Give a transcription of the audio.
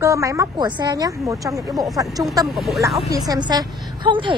Cơ máy móc của xe nhé, một trong những cái bộ phận trung tâm của bộ lão khi xem xe, không thể.